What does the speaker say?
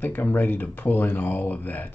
I think I'm ready to pull in all of that.